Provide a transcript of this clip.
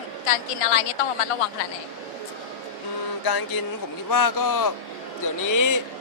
การกินอะไรนี่ต้องระมัดระวังขนาดไหน การกินผมคิดว่าก็เดี๋ยวนี้